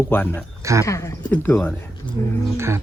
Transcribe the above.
ทุกวันน่ะ ครับ ค่ะ คิดดูเลย อืมครับ